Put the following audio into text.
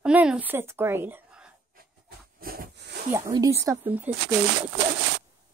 I'm not in fifth grade. Yeah, we do stuff in fifth grade like this.